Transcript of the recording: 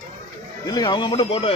இல்லைங்க, அவங்க மட்டும் போட்டோ.